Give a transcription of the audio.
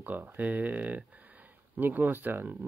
か。へえ。ニコンスター。